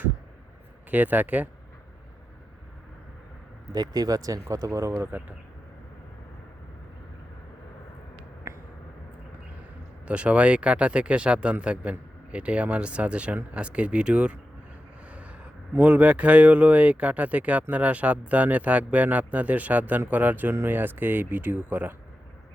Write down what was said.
খেয়ে থাকে। দেখতেই পাচ্ছেন কত বড় বড় কাঁটা। তো সবাই এই কাঁটা থেকে সাবধান থাকবেন, এটাই আমার সাজেশন। আজকের ভিডিওর মূল ব্যাখ্যাই হলো এই কাঁটা থেকে আপনারা সাবধানে থাকবেন। আপনাদের সাবধান করার জন্যই আজকে এই ভিডিও করা।